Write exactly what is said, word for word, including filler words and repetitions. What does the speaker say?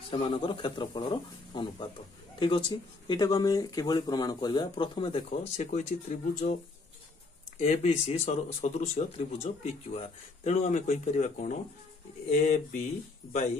ସେମାନଙ୍କର କ୍ଷେତ୍ରଫଳର ଅନୁପାତ। ଠିକ ଅଛି, ଏଇଟାକୁ ଆମେ କିଭଳି ପ୍ରମାଣ କରିବା? ପ୍ରଥମେ ଦେଖ, ସେ କହିଛି ତ୍ରିଭୁଜ ଏ ବି ସି ସଦୃଶ୍ୟ ତ୍ରିଭୁଜ P Q R. ତେଣୁ ଆମେ କହିପାରିବା କଣ? ଏ ବି ବାଇ।